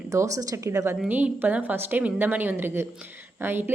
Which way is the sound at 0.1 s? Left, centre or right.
Right.